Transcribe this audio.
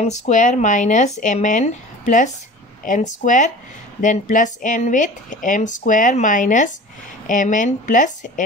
M square minus mn plus n square, then plus n with m square minus mn plus